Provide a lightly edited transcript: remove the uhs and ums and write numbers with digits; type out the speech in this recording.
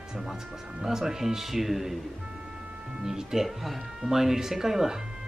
そのマツコさんがその編集にいて、お前のいる世界は。